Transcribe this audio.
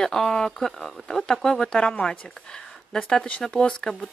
Вот такой вот ароматик. Достаточно плоская.